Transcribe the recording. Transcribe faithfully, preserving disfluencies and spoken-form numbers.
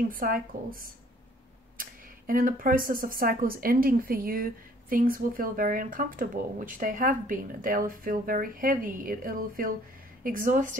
Cycles. And in the process of cycles ending for you, things will feel very uncomfortable, which they have been. They'll feel very heavy. It, it'll feel exhausting.